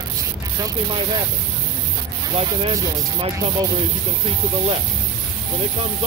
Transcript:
Something might happen, like an ambulance might come over, as you can see to the left. When it comes